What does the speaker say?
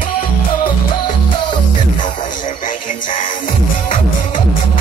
No pressure, breaking time.